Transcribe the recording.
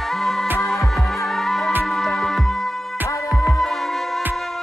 (no speech)